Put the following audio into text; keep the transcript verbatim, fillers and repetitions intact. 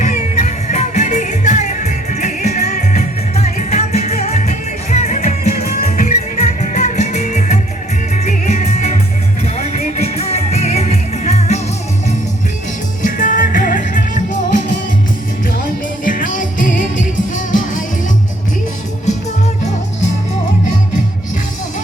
রাখতাম হৃদয় পিঞ্জিরায়, পাইতাম যদি শ্যামের লাগি রাখতাম হৃদয় পিঞ্জিরায়। জলের ঘাটে দেখা কি সুন্দর শ্যামরায়, জলের ঘাটে দেখা আইলাম কি সুন্দর শ্যামরায়। শ্যাম।